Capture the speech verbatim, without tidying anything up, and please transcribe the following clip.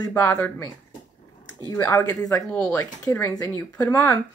Bothered me. You, I would get these like little like kid rings, and you put them on.